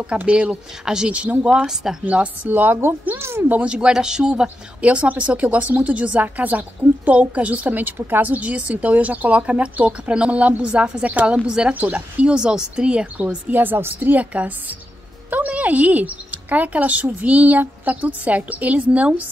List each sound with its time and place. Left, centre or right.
0.0 s a woman's voice: right
1.7 s speech: centre
2.4 s speech: right
3.2 s speech: right
3.6 s a woman's voice: centre
11.7 s speech: right
12.3 s a woman's voice: centre
13.6 s a woman's voice: right
14.1 s speech: right